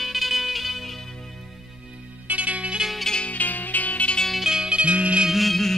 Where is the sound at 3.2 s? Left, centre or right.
Left.